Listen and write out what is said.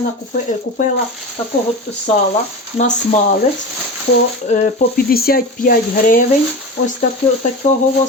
Купила такого сала на смалець по 55 гривень. Ось такого.